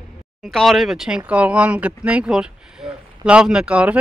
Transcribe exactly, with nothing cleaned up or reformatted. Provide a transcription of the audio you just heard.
Արևը չենք կարողանում գտնենք, որ լավ նկարվենք։